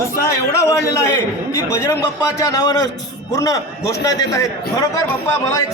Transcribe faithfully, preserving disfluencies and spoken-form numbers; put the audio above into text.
उत्साह एवढा वाढलेला आहे की बजरंग बाप्पाच्या नावानं पूर्ण घोषणा देत आहेत. खरोखर बाप्पा, मला एक.